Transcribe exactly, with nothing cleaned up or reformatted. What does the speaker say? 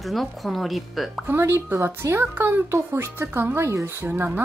のこのリップ。このリップはツヤ感と保湿感が優秀な。